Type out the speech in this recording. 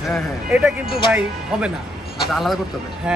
হ্যাঁ হ্যাঁ, এটা কিন্তু ভাই হবে না। আচ্ছা, আলাদা করতে হবে। হ্যাঁ।